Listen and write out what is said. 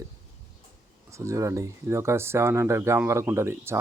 So చూడండి, ఇది ఒక 700 గ్రామ్ వరకు ఉంటుంది.